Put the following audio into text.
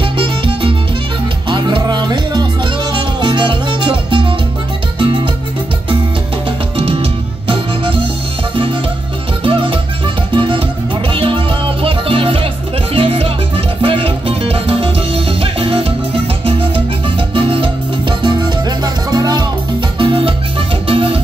A Ramiro, saludos para Lencho. Arriba, Puerto de Fiesta, de Feria. Denver, Colorado.